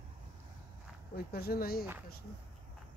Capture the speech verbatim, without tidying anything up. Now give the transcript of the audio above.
ওই পাশে নাই, ওই পাশে।